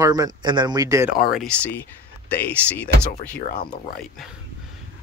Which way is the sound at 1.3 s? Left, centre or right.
Centre.